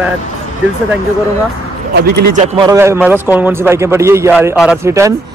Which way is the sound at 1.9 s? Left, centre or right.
Right.